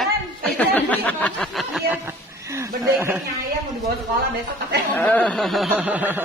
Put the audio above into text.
Iya. Berdeknya ayah mau dibawa sekolah besok.